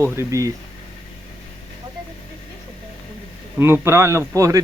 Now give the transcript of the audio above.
Погребі є. Вот этот світліше погріб. Ну правильно, в погребі.